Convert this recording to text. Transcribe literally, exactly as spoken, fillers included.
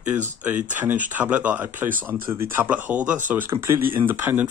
Is a ten inch tablet that I place onto the tablet holder, so it's completely independent.